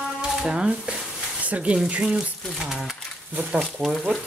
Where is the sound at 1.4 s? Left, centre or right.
Right.